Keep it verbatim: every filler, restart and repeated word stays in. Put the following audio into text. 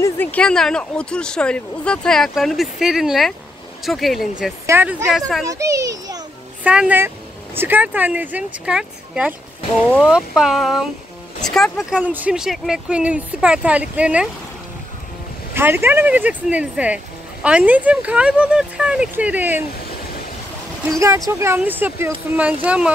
Denizin kenarına otur şöyle bir uzat ayaklarını, bir serinle. Çok eğleneceğiz. Gel Rüzgar, sen de. Sen de çıkart anneciğim, çıkart. Gel. Hoppam. Çıkart bakalım Şimşek McQueen'in süper terliklerini. Terliklerle mi gireceksin denize? Anneciğim kaybolur terliklerin. Rüzgar çok yanlış yapıyorsun bence ama.